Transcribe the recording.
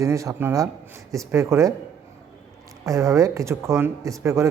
জিনিস আপনারা স্প্রে করে এভাবে কিছুক্ষণ স্প্রে করে।